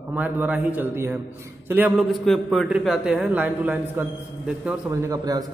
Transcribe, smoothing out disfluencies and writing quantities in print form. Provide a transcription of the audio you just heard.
हमारे द्वारा ही चलती है। चलिए हम लोग इसको पोएट्री पे आते हैं, line to line इसका देखते हैं और समझने का प्रयास।